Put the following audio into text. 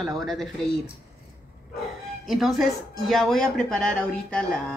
A la hora de freír. Entonces ya voy a preparar ahorita la